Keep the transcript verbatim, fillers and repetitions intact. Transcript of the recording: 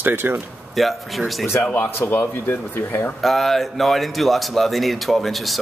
Stay tuned. Yeah, for sure. Stay tuned. Was that Locks of Love you did with your hair? Uh, no, I didn't do Locks of Love. They needed twelve inches, so.